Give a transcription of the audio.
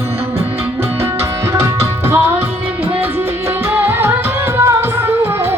আইন ভেজিলেন।